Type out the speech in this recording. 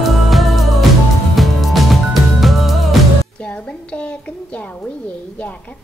Chợ Bến Tre kính chào quý vị và các.